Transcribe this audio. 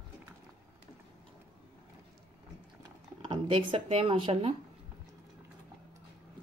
आप देख सकते हैं माशाल्लाह।